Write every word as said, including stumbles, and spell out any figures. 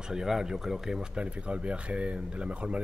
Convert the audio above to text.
A llegar. Yo creo que hemos planificado el viaje de la mejor manera.